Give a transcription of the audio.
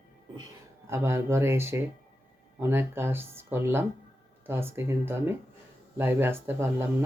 আবার ঘরে এসে অনেক কাজ করলাম। তো আজকে কিন্তু আমি লাইভে আসতে পারলাম না।